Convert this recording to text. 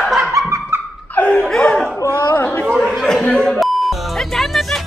انت.